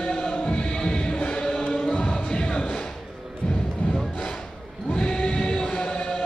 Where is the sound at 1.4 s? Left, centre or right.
Left.